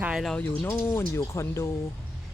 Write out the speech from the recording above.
ชายเราอยู่โน่นอยู่คอนโด